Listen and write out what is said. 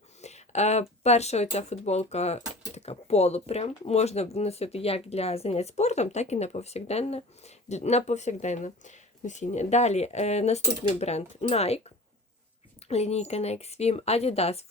Перша оця футболка така поло прям, можна носити як для занять спортом, так і на повсякденне носіння. Далі наступний бренд Nike. Лінійка Nike Swim, Adidas.